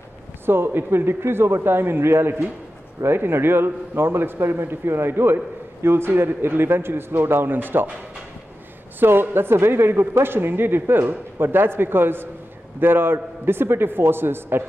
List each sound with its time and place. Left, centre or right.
0.5 s a man's voice: right
9.0 s a man's voice: right